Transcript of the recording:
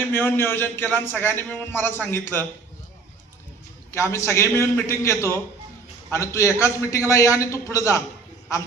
मिळून नियोजन केलं आणि सगळ्यांनी मिळून मला सांगितलं की आम्ही सगळे मिळून मिटिंग घेतो आणि तू एकाच मिटिंगला ये आणि तू पुढे जा.